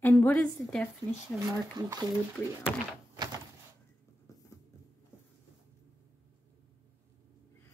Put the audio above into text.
And what is the definition of market equilibrium?